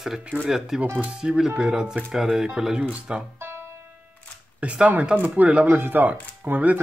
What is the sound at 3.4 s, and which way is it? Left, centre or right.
Music, right.